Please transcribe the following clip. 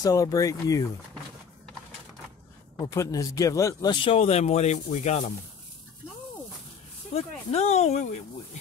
Celebrate you. We're putting his gift. Let's show them what we got him. No. Secret. No.